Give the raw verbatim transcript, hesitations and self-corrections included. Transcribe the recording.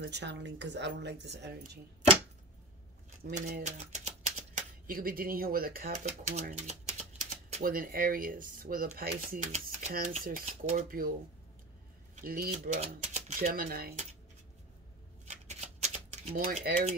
The channeling because I don't like this energy. Mi negra. You could be dealing here with a Capricorn, with an Aries, with a Pisces, Cancer, Scorpio, Libra, Gemini. More Aries.